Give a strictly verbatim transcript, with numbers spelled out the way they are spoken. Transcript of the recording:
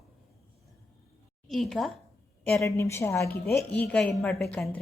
ಈಗ ಎರಡು ನಿಮಿಷ ಆಗಿದೆ. ಈಗ ಏನು ಮಾಡಬೇಕಂದ್ರೆ.